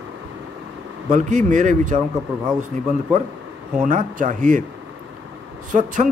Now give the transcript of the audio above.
बल्कि मेरे विचारों का प्रभाव उस निबंध पर होना चाहिए। स्वच्छंद।